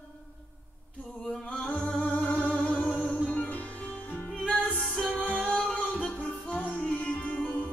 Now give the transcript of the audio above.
Tua mão, nessa mão onde perfeito.